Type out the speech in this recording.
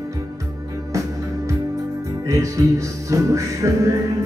Es ist so schön.